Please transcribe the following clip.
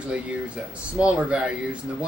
Usually use smaller values, and the